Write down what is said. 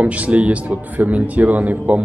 В том числе есть вот ферментированный в бамбуке.